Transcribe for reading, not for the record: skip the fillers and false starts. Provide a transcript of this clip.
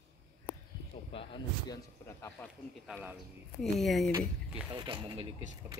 Cobaan, ujian seberat apapun kita lalui. Iya, Bi. Kita udah memiliki seperti